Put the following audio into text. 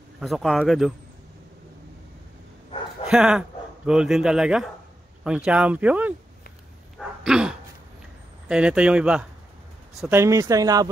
Pasok kaagad oh. Golden talaga. Pang champion. And ito yung iba. So 10 minutes lang inaabot.